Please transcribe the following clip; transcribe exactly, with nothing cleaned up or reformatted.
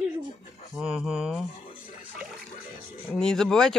Угу. Не забывайте.